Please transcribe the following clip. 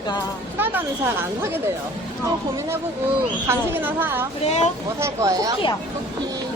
프라다는 잘 안 사게 돼요. 한번 고민해보고 간식이나 사요. 그래요? 뭐 살 거예요? 쿠키요. 쿠키.